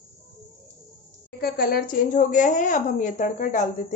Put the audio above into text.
का colour change हो गया है। अब हम ये तड़का डाल देते हैं।